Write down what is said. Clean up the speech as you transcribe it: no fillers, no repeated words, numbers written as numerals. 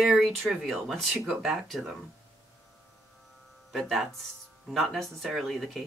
Very trivial once you go back to them. But that's not necessarily the case.